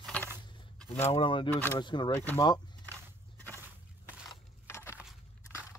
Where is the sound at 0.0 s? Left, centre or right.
Centre.